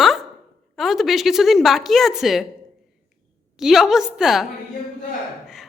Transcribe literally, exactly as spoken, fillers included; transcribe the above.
আমার তো বেশ কিছুদিন বাকি আছে। কি অবস্থা?